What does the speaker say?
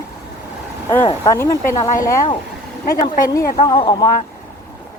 เออ ตอนนี้มันเป็นอะไรแล้ว ไม่จำเป็นที่จะต้องเอาออกมา